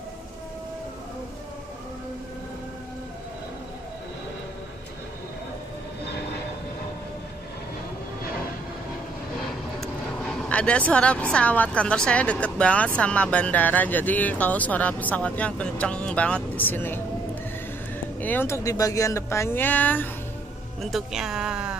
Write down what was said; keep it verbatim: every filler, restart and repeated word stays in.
Ada suara pesawat, kantor saya deket banget sama bandara, jadi kalau suara pesawatnya kenceng banget di sini. Ini untuk di bagian depannya bentuknya.